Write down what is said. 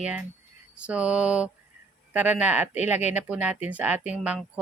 Ayan. So, tara na at ilagay na po natin sa ating mangkok.